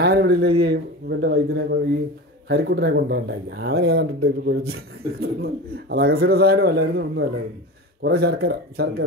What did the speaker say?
ഞാനിവിടെ ഈ ഇവന്റെ വൈദ്യനെ ഈ ഹരിക്കുട്ടനെ കൊണ്ടുണ്ടാക്കി. അവൻ ഏതാണ്ടിട്ട് കുഴിച്ച് അത് അകസിര സാധനമല്ലായിരുന്നു, ഒന്നുമല്ലായിരുന്നു. കുറേ ശർക്കര.